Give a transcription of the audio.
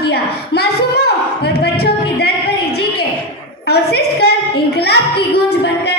किया। मासूमों और बच्चों की दर्द भरी चीखें और सिसकियाँ इंकलाब की गूंज बनकर।